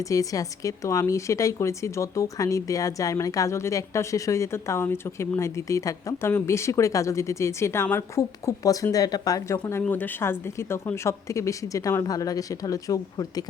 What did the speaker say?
চেয়েছি আজকে, তো আমি সেটাই করেছি, যতখানি দেয়া যায়, মানে কাজল যদি একটাও শেষ হয়ে যেত তাও আমি চোখে মনে হয় দিতেই থাকতাম। তো আমি বেশি করে কাজল দিতে চেয়েছি। এটা আমার খুব খুব পছন্দের একটা পার্ট। যখন আমি ওদের সাজ দেখি তখন সব থেকে বেশি যেটা আমার ভালো লাগে সেটা হলো চোখ ভর্তি।